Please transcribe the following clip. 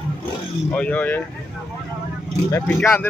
Oye, oye. Ve picante.